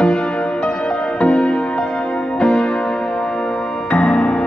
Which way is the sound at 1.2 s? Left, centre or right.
Left.